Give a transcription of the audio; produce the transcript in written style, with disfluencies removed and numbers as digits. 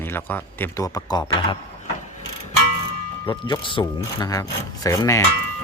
นี้เราก็เตรียมตัวประกอบแล้วครับ รถยกสูงนะครับ เสริมแหนบ